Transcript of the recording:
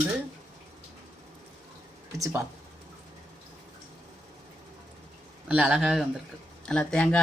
பிச்சு பார்ப்போம். நல்லா அழகாகவே வந்திருக்கு. நல்லா தேங்காய்.